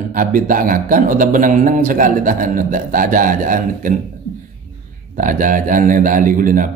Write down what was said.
Abit ta' ngakan, otabâ neng-enneng sakalè ta' anu, ta' ca-ca'an kan. Ta' ca-ca'an, ta' ali-ghuli napa.